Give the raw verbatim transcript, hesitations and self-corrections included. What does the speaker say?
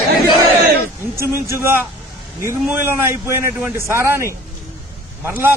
ఇంచుమించుగా నిర్మూలన అయిపోయినటువంటి సారాని మరలా.